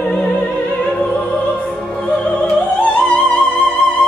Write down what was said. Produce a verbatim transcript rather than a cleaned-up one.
(no speech)